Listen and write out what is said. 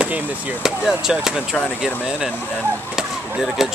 Game this year. Yeah, Chuck's been trying to get him in, and he did a good